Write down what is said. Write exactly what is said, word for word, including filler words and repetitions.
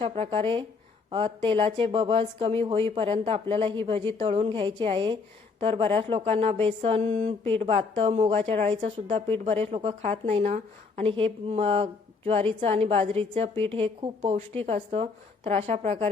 अशा प्रकारे तेलाचे बबल्स कमी होईपर्यंत आपल्याला ही भजी तळून घ्यायची आहे. तर बऱ्याच लोकांना बेसन पीठ बाधतं, मुगाच्या डाळीचं सुद्धा पीठ बरेच लोक खात नाही ना, आणि हे म ज्वारीचं आणि बाजरीचं पीठ हे खूप पौष्टिक असतं. तर अशा प्रकारे.